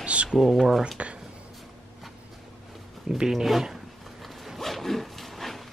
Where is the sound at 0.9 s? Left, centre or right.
Right.